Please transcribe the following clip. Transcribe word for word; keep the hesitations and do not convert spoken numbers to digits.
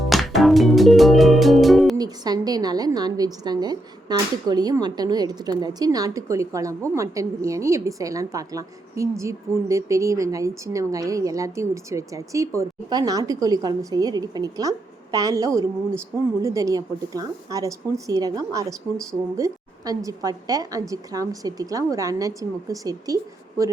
இன்றைக்கி சண்டேனால நான்வெஜ் தாங்க. நாட்டுக்கோழியும் மட்டனும் எடுத்துகிட்டு வந்தாச்சு. நாட்டுக்கோழி குழம்பும் மட்டன் பிரியாணி எப்படி செய்யலாம்னு பார்க்கலாம். இஞ்சி, பூண்டு, பெரிய வெங்காயம், சின்ன வெங்காயம் எல்லாத்தையும் உரித்து வச்சாச்சு. இப்போ ஒரு இப்போ நாட்டுக்கோழி குழம்பு செய்ய ரெடி பண்ணிக்கலாம். பேனில் ஒரு மூணு ஸ்பூன் முழு தனியாக போட்டுக்கலாம். அரை ஸ்பூன் சீரகம், அரை ஸ்பூன் சோம்பு, அஞ்சு பட்டை, அஞ்சு கிராம்பு சேர்த்திக்கலாம். ஒரு அன்னாச்சி மொக்கு சேர்த்தி ஒரு.